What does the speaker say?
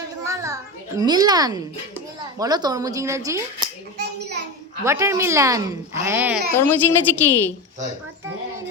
Milan. বলো, তরমুজ ইংরেজি? ওয়াটারমেলন। হ্যাঁ, তরমুজ ইংরেজি কি?